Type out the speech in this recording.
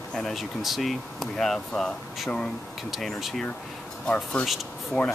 And as you can see, we have showroom containers here. Our first 4.5